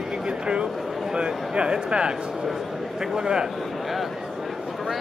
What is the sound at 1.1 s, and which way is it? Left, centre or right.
Speech, right.